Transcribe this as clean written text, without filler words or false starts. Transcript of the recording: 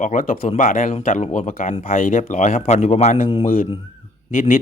ออกรถจบ0 บาทได้ลงจัดลงโอนประกันภัยเรียบร้อยครับผ่อนอยู่ประมาณ10,000นิดๆ